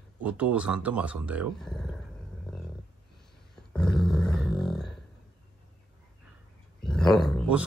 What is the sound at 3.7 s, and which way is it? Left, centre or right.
Growling, centre.